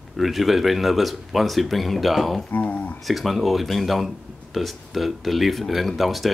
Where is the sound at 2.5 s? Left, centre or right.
Left.